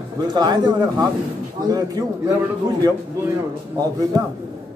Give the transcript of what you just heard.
बोले कल आए थे? मैंने कहा हाँ। मैंने क्यों? पूछ लिया। और फिर ना।